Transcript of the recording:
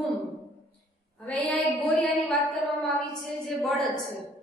હવે અહીંયા એક ગોરિયાની વાત કરવામાં આવી છે જે બળદ છે.